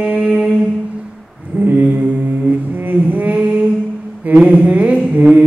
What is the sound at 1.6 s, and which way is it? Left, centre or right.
Mantra, right.